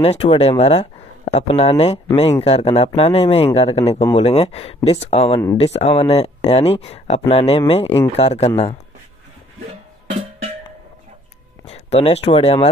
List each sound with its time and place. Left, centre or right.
0.0 s speech: left
11.6 s speech: left